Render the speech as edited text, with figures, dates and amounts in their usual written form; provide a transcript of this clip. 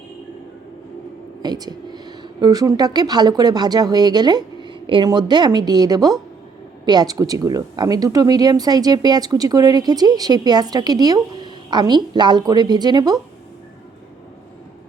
এই যে রসুনটাকে ভালো করে ভাজা হয়ে গেলে এর মধ্যে আমি দিয়ে দেব পেঁয়াজ কুচিগুলো। আমি দুটো মিডিয়াম সাইজের পেঁয়াজ কুচি করে রেখেছি, সেই পেঁয়াজটাকে দিয়েও আমি লাল করে ভেজে নেব।